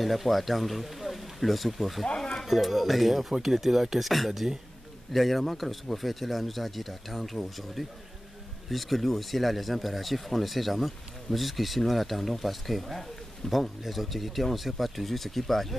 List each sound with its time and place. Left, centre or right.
0.0 s speech: centre
2.0 s music: left
2.4 s speech: centre